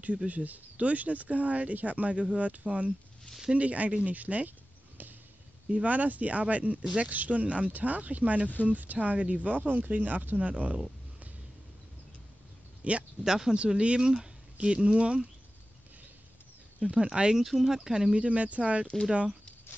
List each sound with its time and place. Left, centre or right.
0.3 s speech: right
9.6 s speech: right
10.3 s speech: right
12.8 s speech: right
13.2 s speech: centre
13.6 s speech: right
16.8 s speech: right
17.4 s speech: centre
18.1 s speech: right